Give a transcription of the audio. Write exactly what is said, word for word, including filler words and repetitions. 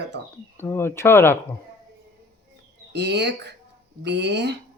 તો તો છ રાખો. એક, બે.